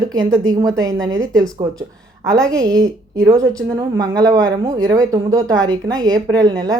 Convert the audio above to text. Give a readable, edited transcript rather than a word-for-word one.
ఎంత దిగుమతి అయిందనేది తెలుసుకోవచ్చు. అలాగే ఈరోజు వచ్చిందను మంగళవారము 29వ తారీఖున ఏప్రిల్ నెల.